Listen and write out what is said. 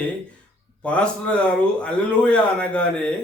Pastor గారు హల్లెలూయా అనగానే.